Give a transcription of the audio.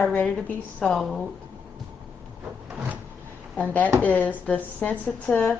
Ready to be sold. And that is the Sensitive.